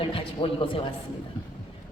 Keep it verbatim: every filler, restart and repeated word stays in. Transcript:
가지고 이곳에 왔습니다.